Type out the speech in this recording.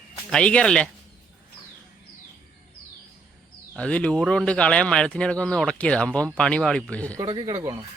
കൈ കയറല്ലേ? അത് ലൂറ് കൊണ്ട് കളയാൻ മരത്തിനിടക്ക് ഒന്ന് ഉടക്കിയതാ. അപ്പം പണി പാളിപ്പോയി. കിടക്കുവാണോ?